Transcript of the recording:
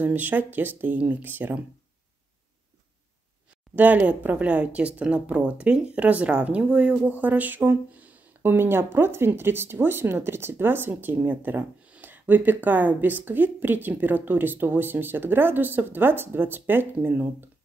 Замешать тесто и миксером. Далее отправляю тесто на противень, разравниваю его хорошо. У меня противень 38 на 32 сантиметра. Выпекаю бисквит при температуре 180 градусов 20-25 минут.